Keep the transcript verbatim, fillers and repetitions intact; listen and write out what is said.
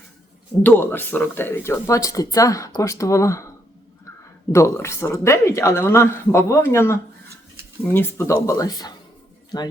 Долар сорок дев'ять. От бачите, ця коштувала долар сорок дев'ять, але вона бавовняна, мені сподобалась.